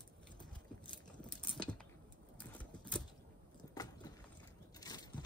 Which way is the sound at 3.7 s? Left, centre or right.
Centre.